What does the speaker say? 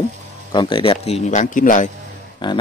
Còn cây đẹp thì mình bán kiếm lời.